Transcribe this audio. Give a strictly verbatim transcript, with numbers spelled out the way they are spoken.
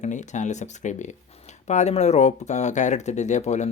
Channel subscribe ചെയ്യുക. അപ്പോൾ ആദ്യം നമ്മൾ റോപ്പ് കയറെടുത്തിട്ട് ഇതേപോലെ.